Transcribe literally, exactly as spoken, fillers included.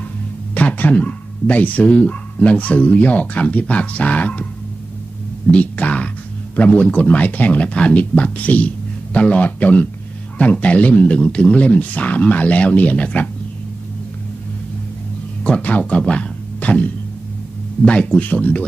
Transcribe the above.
ถ้าท่านได้ซื้อหนังสือย่อคำพิพากษา ฎีกาประมวลกฎหมายแพ่งและพาณิชย์บับสี่ตลอดจนตั้งแต่เล่มหนึ่งถึงเล่มสามมาแล้วเนี่ยนะครับ ก็เท่ากับว่าท่าน ได้กุศลด้วย